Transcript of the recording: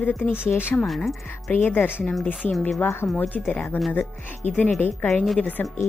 ജീവിതത്തിന് ശേഷമാണ് പ്രിയദർശനും ലിസിയും വിവാഹമോചിതരാകുന്നത്. ഇതിനിടെ കഴിഞ്ഞ ദിവസം